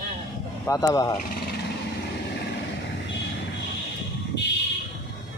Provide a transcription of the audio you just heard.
পাতাবাহার।